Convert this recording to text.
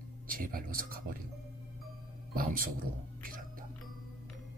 제발 어서 가버리오. 마음속으로 빌었다.